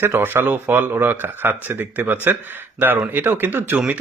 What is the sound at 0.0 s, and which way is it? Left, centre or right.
Speech, right.